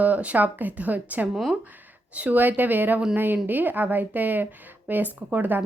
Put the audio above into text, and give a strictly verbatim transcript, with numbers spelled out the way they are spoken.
షాప్కి అయితే వచ్చాము. షూ అయితే వేరే ఉన్నాయండి, అవైతే వేసుకోకూడదు.